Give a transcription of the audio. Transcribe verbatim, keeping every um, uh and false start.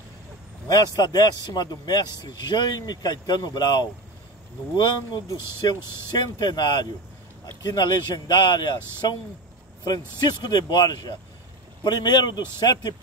Com esta décima do mestre Jaime Caetano Braun, no ano do seu centenário, aqui na legendária São Francisco de Borja, primeiro dos sete.